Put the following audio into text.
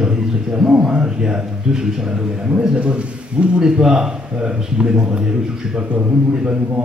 Leur ai dit très clairement, hein, il y a deux solutions, la bonne et la mauvaise. La bonne, vous ne voulez pas, parce qu'ils voulaient vendre à des Russes ou je ne sais pas quoi, vous ne voulez pas nous vendre.